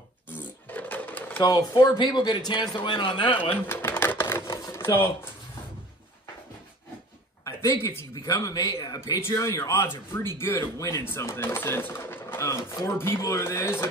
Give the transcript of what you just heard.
So 4 people get a chance to win on that one. So I think if you become a Patreon, your odds are pretty good of winning something since 4 people are this.